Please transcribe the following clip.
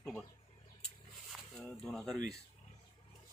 October 2020.